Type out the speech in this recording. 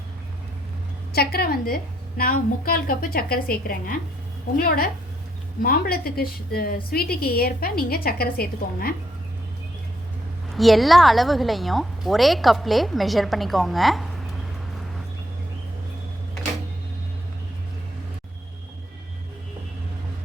சர்க்கரை வந்து நான் 3/4 கப்பு சர்க்கரை சேர்க்குறேங்க. உங்களோட மாம்பழத்துக்கு ஸ்வீட்டுக்கு ஏற்ப நீங்கள் சர்க்கரை சேர்த்துக்கோங்க. எல்லா அளவுகளையும் ஒரே கப்லேயே மெஷர் பண்ணிக்கோங்க.